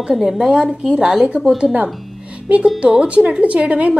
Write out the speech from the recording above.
ఒక నిర్ణయానికి రాలేకపోతున్నాం. మీకు తోచినట్లు చేయడమే.